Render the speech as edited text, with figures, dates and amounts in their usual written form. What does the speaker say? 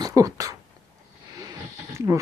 Puto.